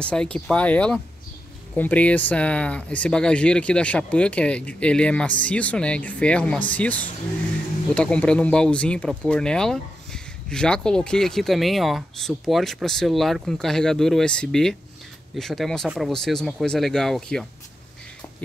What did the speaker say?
Começar a equipar ela. Comprei esse bagageiro aqui da Chapan, que ele é maciço, né? De ferro maciço. Vou estar comprando um baúzinho para pôr nela. Já coloquei aqui também, ó, suporte para celular com carregador USB. Deixa eu até mostrar para vocês uma coisa legal aqui, ó.